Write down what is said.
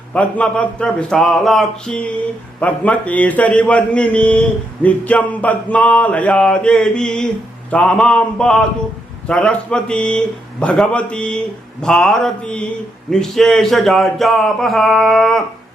పద్మపత్ర విశాలాక్షి పద్మకేసరి వర్ణిని నిత్యం పద్మాలయా దేవి సామాం పాతు సరస్వతి భగవతి భారతి నిశ్శేషజాడ్యాపహ.